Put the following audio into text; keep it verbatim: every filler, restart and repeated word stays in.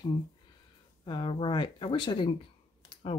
Uh, right. I wish I didn't. Oh,